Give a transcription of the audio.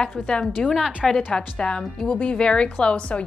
With them, do not try to touch them. You will be very close, so